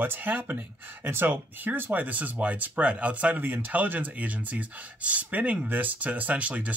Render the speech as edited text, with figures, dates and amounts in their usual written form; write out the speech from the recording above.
What's happening? And so here's why this is widespread. Outside of the intelligence agencies spinning this to essentially